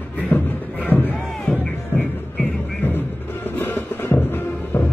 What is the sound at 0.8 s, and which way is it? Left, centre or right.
Music, left.